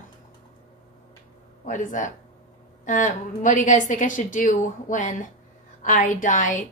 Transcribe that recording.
What is that? What do you guys think I should do when I die?